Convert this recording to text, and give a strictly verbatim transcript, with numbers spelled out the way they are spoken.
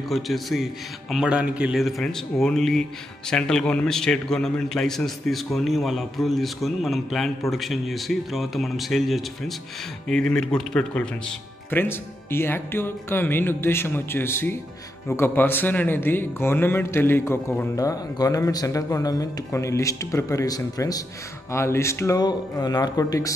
వచ్చేసి అమ్మడానికి లేదు friends. Only central government, state government licence తీసుకొని, వాళ్ళ అప్రూవల్ తీసుకొని మనం ప్లాంట్ ప్రొడక్షన్ చేసి తర్వాత మనం సేల్ చేయొచ్చు ఫ్రెండ్స్. ఇది మీరు గుర్తుపెట్టుకోవాలి ఫ్రెండ్స్. ఫ్రెండ్స్, ఈ యాక్ట్ యొక్క మెయిన్ ఉద్దేశం వచ్చేసి ఒక పర్సన్ అనేది గవర్నమెంట్ తెలియకోకుండా government, central government కొన్ని లిస్ట్ ప్రిపేర్ చేసింది ఫ్రెండ్స్. ఆ లిస్ట్లో నార్కోటిక్స్.